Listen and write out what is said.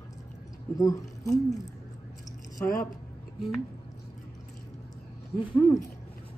Sarap.